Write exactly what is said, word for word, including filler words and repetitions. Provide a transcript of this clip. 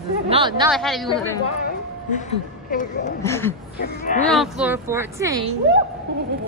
No, no, it had to be one of them. We're on floor fourteen.